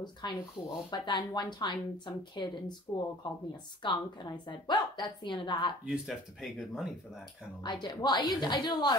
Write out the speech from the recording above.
Was kind of cool. But then one time some kid in school called me a skunk, and I said, well, that's the end of that. You used to have to pay good money for that kind of I did. Well, I did a lot